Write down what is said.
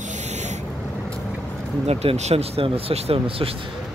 نه ټینشن شته، نه څه شته، نه څه شته.